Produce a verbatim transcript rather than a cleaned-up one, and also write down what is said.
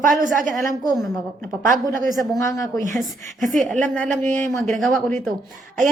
Follow sa akin, alam ko, napapagod na kayo sa bunganga ko, yes. Kasi alam na alam niyo yan yung mga ginagawa ko dito. Ayan.